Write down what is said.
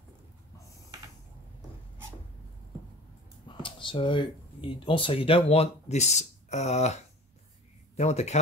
So you don't want this, you don't want the